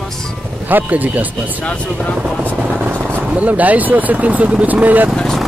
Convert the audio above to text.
Half KG के आसपास, 400 ग्राम, 500 ग्राम, मतलब 250 से 300 के बीच में या।